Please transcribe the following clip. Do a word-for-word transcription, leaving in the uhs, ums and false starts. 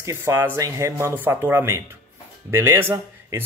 Que fazem remanufaturamento, beleza? Eles